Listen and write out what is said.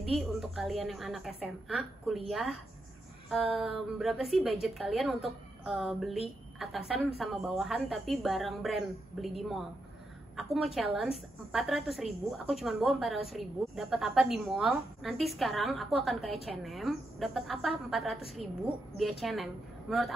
Jadi untuk kalian yang anak SMA, kuliah, berapa sih budget kalian untuk beli atasan sama bawahan tapi barang brand beli di mall? Aku mau challenge 400 ribu, aku cuma bawa 400 ribu, dapat apa di mall? Nanti sekarang aku akan ke H&M, dapat apa 400 ribu di H&M. Menurut